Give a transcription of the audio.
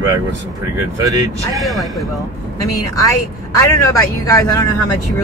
Back with some pretty good footage. I feel like we will. I mean, I don't know about you guys. I don't know how much you